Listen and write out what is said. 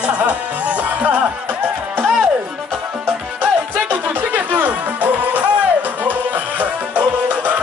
Hey! Hey, check it, check it. Hey!